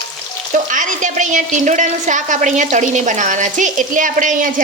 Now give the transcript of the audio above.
તો આ રીતે આપણે અહીંયા ટીંડોળાનું શાક આપણે અહીંયા તળીને બનાવવાના છે, એટલે આપણે અહીંયા.